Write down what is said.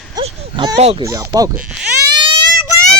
அப்பாவுக்கு, இது அப்பாவுக்கு.